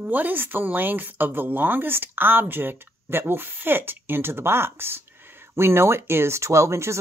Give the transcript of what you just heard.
What is the length of the longest object that will fit into the box? We know it is 12 inches.